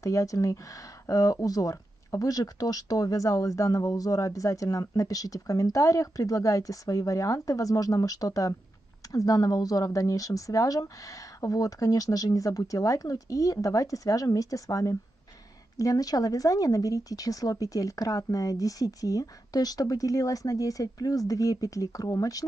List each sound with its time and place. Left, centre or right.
0.0 s speech: left